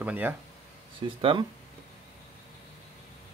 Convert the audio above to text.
Teman ya. Sistem.